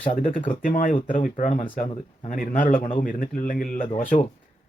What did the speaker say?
പക്ഷെ അതിന്റെയൊക്കെ കൃത്യമായ ഉത്തരവ് ഇപ്പോഴാണ് മനസ്സിലാകുന്നത്. അങ്ങനെ ഇരുന്നാലുള്ള ഗുണവും ഇരുന്നിട്ടില്ലെങ്കിലുള്ള ദോഷവും.